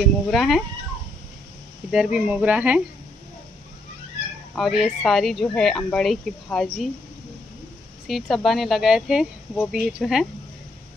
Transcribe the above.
ये मोगरा है, इधर भी मोगरा है। और ये सारी जो है अम्बाड़े की भाजी सीड्स अब्बा ने लगाए थे, वो भी जो है।